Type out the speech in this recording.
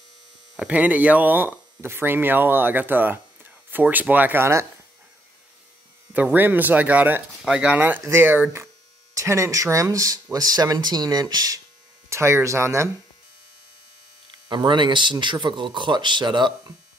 I painted it yellow, the frame yellow. I got the forks black on it. The rims I got it, they are 10-inch rims with 17-inch tires on them. I'm running a centrifugal clutch setup.